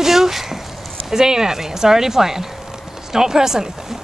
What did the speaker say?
Do is aim at me. It's already playing. Just don't press anything.